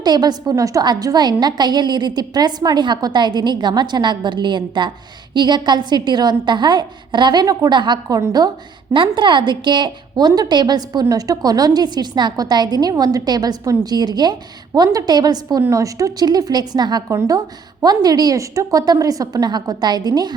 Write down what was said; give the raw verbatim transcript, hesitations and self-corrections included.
Table ಸ್ಪೂನಷ್ಟು ಅಜ್ವೈನ್ನ ಕೈಯಲ್ಲಿ ಈ ರೀತಿ ಪ್ರೆಸ್ ಮಾಡಿ ಹಾಕೋತಾ ಇದ್ದೀನಿ, ಘಮ ಚೆನ್ನಾಗಿ ಬರಲಿ ಅಂತ. ಈಗ ಕಲಸಿಟ್ಟಿರುವಂತಹ ರವೆನೂ ಕೂಡ ಹಾಕ್ಕೊಂಡು ನಂತರ ಅದಕ್ಕೆ ಒಂದು ಟೇಬಲ್ ಸ್ಪೂನ್ನಷ್ಟು ಕೊಲೊಂಜಿ ಸೀಡ್ಸ್ನ ಹಾಕೋತಾ ಇದ್ದೀನಿ. ಒಂದು ಟೇಬಲ್ ಸ್ಪೂನ್ ಜೀರಿಗೆ, ಒಂದು ಟೇಬಲ್ ಸ್ಪೂನ್ನಷ್ಟು ಚಿಲ್ಲಿ ಫ್ಲೇಕ್ಸ್ನ ಹಾಕ್ಕೊಂಡು ಒಂದು ಹಿಡಿಯಷ್ಟು ಕೊತ್ತಂಬರಿ ಸೊಪ್ಪನ್ನ ಹಾಕೋತಾ ಇದ್ದೀನಿ.